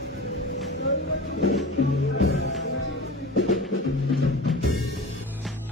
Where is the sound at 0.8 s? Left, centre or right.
Left.